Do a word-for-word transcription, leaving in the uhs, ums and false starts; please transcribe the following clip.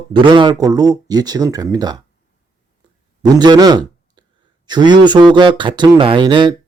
늘어날 걸로 예측은 됩니다. 문제는 주유소가 같은 라인에